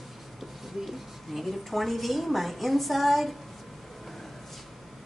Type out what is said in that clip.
V. Negative 20V, my inside.